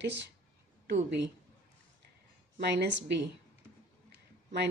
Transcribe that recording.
Is 2b minus b minus.